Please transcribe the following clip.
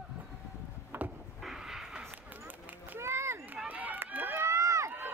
Kom igjen! Kom igjen!